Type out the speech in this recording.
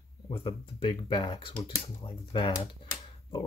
with the big back, so we'll do something like that. But